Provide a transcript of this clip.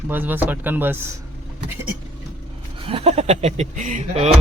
बस बस, पटकन बस. हो.